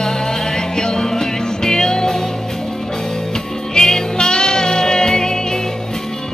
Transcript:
You're still in line.